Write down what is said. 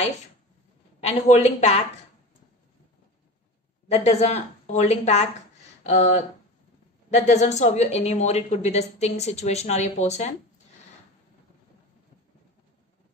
And holding back that doesn't serve you anymore. It could be this thing, situation, or a person.